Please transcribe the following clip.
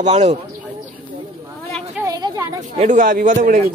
বাড়ো। এটুকু বিপদে পড়ে গেছি।